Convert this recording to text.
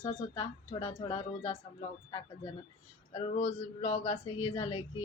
असाच होता, थोडा थोडा रोज असा ब्लॉग टाकत जाणं. तर रोज ब्लॉग असं हे झालं की.